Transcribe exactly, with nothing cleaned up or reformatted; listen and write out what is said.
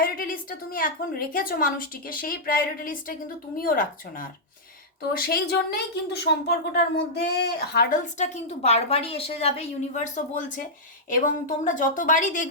Priority লিস্টটা তুমি এখন রেখেছো মানুষটিকে, সেই প্রায়োরিটি লিস্টটা কিন্তু তুমিও রাখছো না আর। তো সেই জন্যেই কিন্তু সম্পর্কটার মধ্যে হার্ডলসটা কিন্তু বারবারই এসে যাবে, ইউনিভার্সও বলছে। এবং তোমরা যতবারই দেখবে।